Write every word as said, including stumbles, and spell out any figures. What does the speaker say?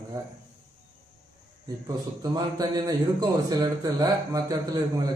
இப்போ சுத்தமான தண்ணி தான் இருக்கும் ஒரு சில இடத்துல, மற்ற இடத்துல இருக்கும்.